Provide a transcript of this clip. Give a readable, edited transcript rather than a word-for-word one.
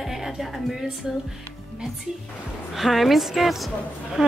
Er, at jeg er mødes ved Matti. Hej, min skat.